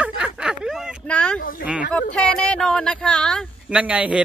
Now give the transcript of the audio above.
นะ กบแท้แน่นอนนะคะ นั่นไงเห็น